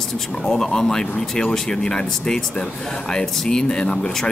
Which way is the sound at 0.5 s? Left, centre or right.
Centre.